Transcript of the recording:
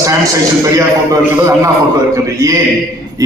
Stamp சைஸில் Periyar photo இருக்கிறது, அண்ணா photo இருக்கிறது. ஏன்?